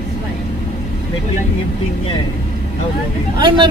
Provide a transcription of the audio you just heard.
May pin, yung pin niya eh. How do we? Ay,